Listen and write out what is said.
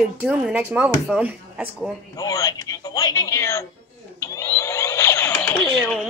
Doom in the next Marvel film. That's cool. Or I could use the lightning here.